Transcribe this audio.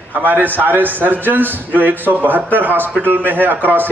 हमारे सारे सर्जन्स जो 172 हॉस्पिटल में है अक्रॉस।